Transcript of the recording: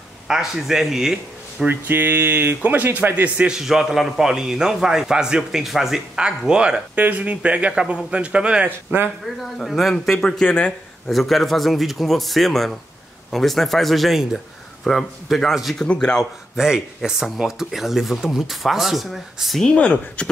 AXRE, porque como a gente vai descer XJ lá no Paulinho e não vai fazer o que tem de fazer agora, eu e o Juninho pega e acaba voltando de caminhonete, né? É verdade, né? Não tem porquê, né? Mas eu quero fazer um vídeo com você, mano. Vamos ver se nós faz hoje ainda. Pra pegar umas dicas no grau. Véi, essa moto, ela levanta muito fácil. Fácil, né? Sim, mano. Tipo